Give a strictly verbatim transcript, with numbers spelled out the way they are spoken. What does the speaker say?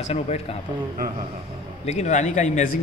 वो बैठ कहाँ पर, हाँ हाँ हाँ हाँ। लेकिन रानी का इमेजिंग।